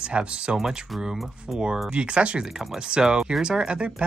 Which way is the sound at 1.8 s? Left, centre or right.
Right.